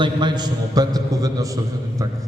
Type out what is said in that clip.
Найменшому Петрику видно, що він так.